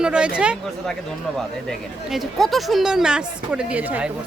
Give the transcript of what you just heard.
রয়েছে। ম্যাচিং করছে তাকে ধন্যবাদ। এই দেখেন, এই যে কত সুন্দর ম্যাচ করে দিয়েছে একদম।